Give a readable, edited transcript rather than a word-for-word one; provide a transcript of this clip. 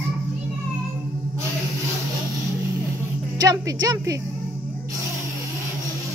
Jumpy, jumpy.